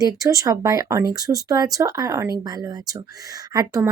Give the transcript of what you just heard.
দেখছো সবাই অনেক সুস্থ আছো আর অনেক ভালো আছো। আর তোমার।